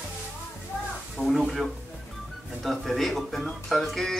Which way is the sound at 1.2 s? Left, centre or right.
Right.